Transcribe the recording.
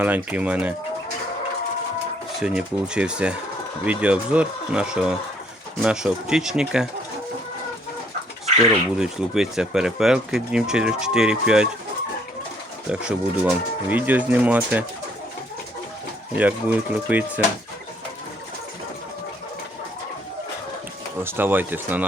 Маленький у мене сьогодні получився відеообзор нашого птичника. Скоро будуть лупитися перепелки днів через 4-5. Так що буду вам відео знімати, як будуть лупитися. Оставайтесь на